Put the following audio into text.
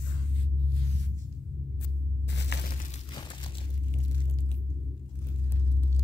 (no speech)